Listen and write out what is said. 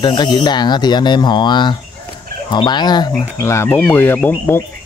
Trên các diễn đàn thì anh em họ bán là 40 4 4.